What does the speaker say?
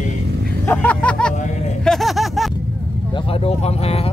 เดี๋ยวคอยดูความฮาครับ